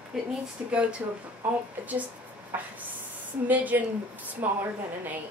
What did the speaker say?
It needs to go to just a smidgen smaller than an 8.